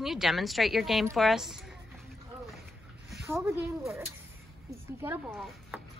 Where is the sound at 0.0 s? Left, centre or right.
Centre.